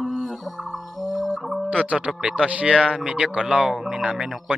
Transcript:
Tuaj txog rau pem toj siab, me diab kos lauj, me nas me noog quaj.